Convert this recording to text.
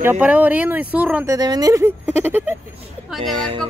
Yo para orino y zurro antes de venir.